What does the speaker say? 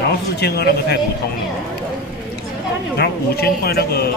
然后4200那个太普通了，然后5000块那个。